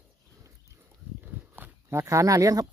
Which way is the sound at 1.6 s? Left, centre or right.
Right.